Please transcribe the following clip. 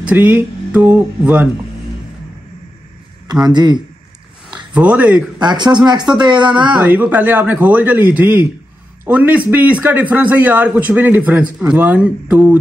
3 2 1। हाँ जी, वो देख एक्सेस मैक्स तो तेज है ना भाई, वो पहले आपने खोल जो ली थी। 19-20 का डिफरेंस है यार, कुछ भी नहीं डिफरेंस। 1 2।